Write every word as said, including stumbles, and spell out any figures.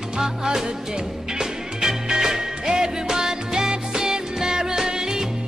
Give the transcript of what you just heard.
Holiday. Everyone dancing merrily.